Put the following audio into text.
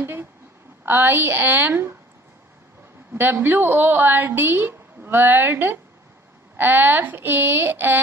I M WORD word, FANTASTIC।